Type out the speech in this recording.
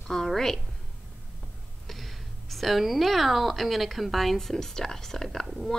All right. So now I'm going to combine some stuff. So I've got